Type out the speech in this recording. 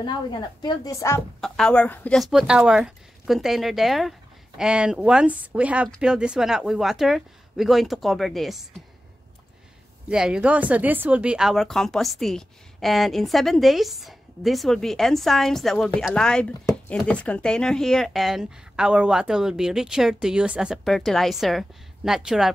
Now we're gonna fill this up. Just put our container there, and once we have filled this one up with water, we're going to cover this. There you go. So this will be our compost tea, and in 7 days this will be enzymes that will be alive in this container here, and our water will be richer to use as a fertilizer, natural.